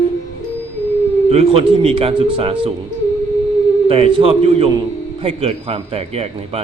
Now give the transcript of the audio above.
หรือคนที่มีการศึกษาสูง แต่ชอบยุยงให้เกิดความแตกแยกในบ้าน